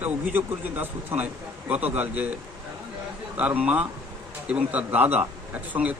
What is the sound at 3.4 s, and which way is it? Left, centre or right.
A man's voice, centre.